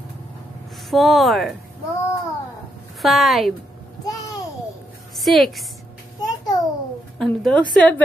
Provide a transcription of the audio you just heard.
4. 4. 5. 6. 6. 7. Ano daw? 7.